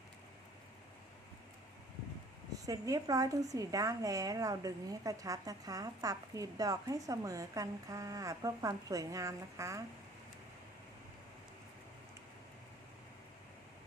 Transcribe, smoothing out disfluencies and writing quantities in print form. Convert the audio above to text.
เสร็จเรียบร้อยทั้ง4ด้านแล้วเราดึงให้กระชับนะคะ ปรับกลีบดอกให้เสมอกันค่ะ เพื่อความสวยงามนะคะ